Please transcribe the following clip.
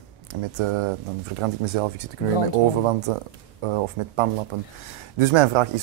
En dan verbrand ik mezelf, ik zit te knoeien met ovenwanten of met panlappen. Dus mijn vraag is,